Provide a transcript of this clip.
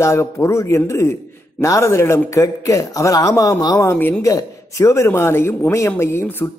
பொருள் என்று நாரதரிடம் கேட்க அவர் ஆமாம் ஆமாம் என்க சிவபெருமானையும் உமையம்மையையும் சுற்றி.